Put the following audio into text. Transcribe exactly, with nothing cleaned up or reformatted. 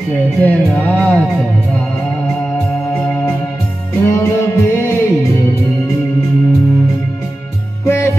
Que sera, sera, will be you. Que.